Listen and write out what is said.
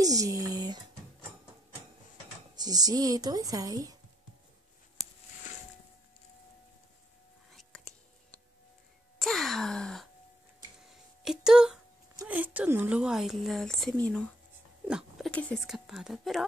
Gigi, Gigi, dove sei? Eccoti. Ciao! E tu? E tu non lo vuoi il semino? No, perché sei scappata, però.